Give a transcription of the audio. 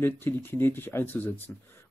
telekinetisch einzusetzen.